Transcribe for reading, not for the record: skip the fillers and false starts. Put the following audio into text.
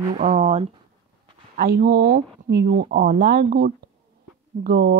You all? I hope you all are good. God.